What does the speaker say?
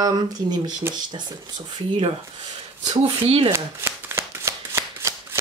Die nehme ich nicht. Das sind zu viele. Zu viele.